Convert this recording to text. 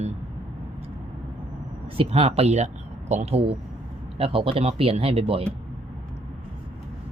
15 ปีแล้วของทู แล้วเขาก็จะมาเปลี่ยนให้บ่อยๆ